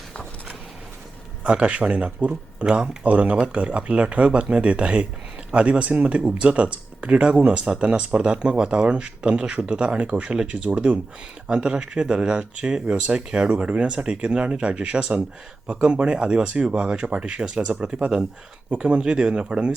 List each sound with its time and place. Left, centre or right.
1.5 s speech: right
11.4 s speech: right
17.5 s speech: right
18.0 s speech: right